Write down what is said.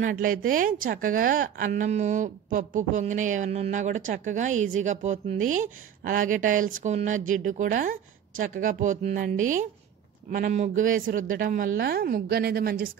అట్లయితే చక్కగా అన్నము పప్పు పొంగిన ఏమన్నా ఉన్నా కూడా చక్కగా ఈజీగా పోతుంది. అలాగే టైల్స్కు ఉన్న జిడ్డు కూడా చక్కగా పోతుందండి. మనం ముగ్గు వేసి రుద్దడం వల్ల ముగ్గు అనేది మంచి.